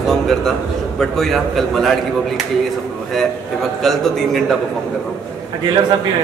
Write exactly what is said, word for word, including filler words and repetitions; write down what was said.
Perform करता, but कोई ना, कल मलाड की पब्लिक के लिए सब है कि मैं कल तो तीन घंटा परफॉर्म कर रहा हूँ। जेलर साहब भी।